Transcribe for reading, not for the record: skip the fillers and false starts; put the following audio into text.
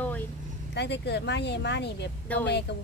ย ตั้งแต่เกิดมาใหญ่มานี่แบบ โดย พ่อแม่ก็บ่